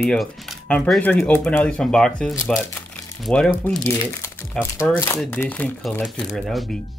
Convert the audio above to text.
I'm pretty sure he opened all these from boxes, but what if we get a first edition collector's rare? That would be